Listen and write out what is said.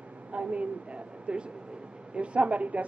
I mean, if somebody doesn't.